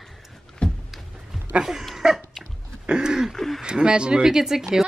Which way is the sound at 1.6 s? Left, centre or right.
Centre.